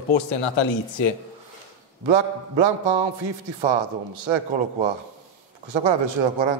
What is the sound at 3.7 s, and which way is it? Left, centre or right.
Speech, right.